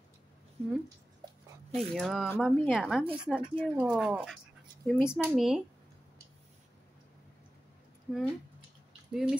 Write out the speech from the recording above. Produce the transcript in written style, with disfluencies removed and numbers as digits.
Hmm? Ayo, Mommy ah. Mommy is not here, oh. You miss Mommy? Hmm? Do you miss